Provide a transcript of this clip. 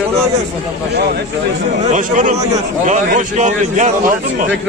Başkanım, gel, hoş geldin. Gel, aldın mı?